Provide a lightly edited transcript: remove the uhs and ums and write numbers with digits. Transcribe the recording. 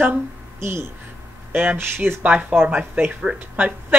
Eve. And she is by far my favorite. My